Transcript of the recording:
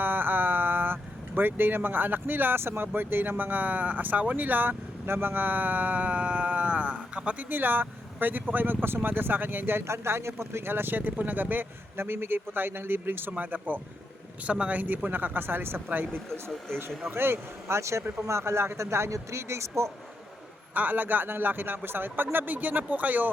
Birthday ng mga anak nila, sa mga birthday ng mga asawa nila, ng mga kapatid nila, pwede po kayo magpasumada sa akin ngayon. Dahil tandaan niyo po, tuwing alas 7 po ng gabi, namimigay po tayo ng libreng sumada po sa mga hindi po nakakasali sa private consultation. Okay? At syempre po mga kalaki, tandaan nyo, 3 days po aalaga ng lucky numbers namin. Pag nabigyan na po kayo,